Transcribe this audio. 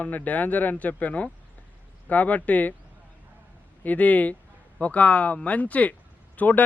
Danger అని చెప్పాను. కాబట్టి ఇది ఒక మంచి చూడడానికి.